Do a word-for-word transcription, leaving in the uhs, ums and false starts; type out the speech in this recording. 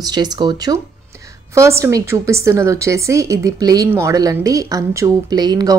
చేసుకోవచ్చు. ఫస్ట్ మీకు చూపిస్తున్నది వచ్చేసి ఇది ప్లెయిన్ మోడల్ అండి. అంచు ప్లెయిన్గా.